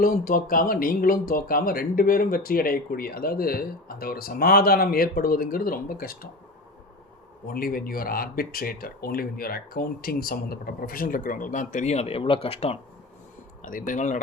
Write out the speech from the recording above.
தோக்காமல் நீங்களும் தோக்காமல் ரெண்டு பேரும் வெற்றி அடையக்கூடிய, அதாவது அந்த ஒரு சமாதானம் ஏற்படுவதுங்கிறது ரொம்ப கஷ்டம். Only when you are arbitrator, only when you are accounting சம்மந்தப்பட்ட ப்ரொஃபஷனில் இருக்கிறவங்களுக்கு தான் தெரியும் அது எவ்வளோ கஷ்டம். அது இந்த நாள்.